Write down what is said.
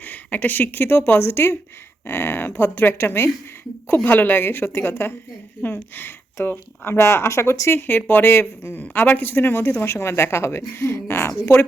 একটা শিক্ষিত, পজিটিভ, ভদ্র একটা মেয়ে, খুব ভালো লাগে সত্যি কথা। তো আমরা আশা করছি এরপরে আবার কিছুদিনের মধ্যে তোমার সঙ্গে আমার দেখা হবে।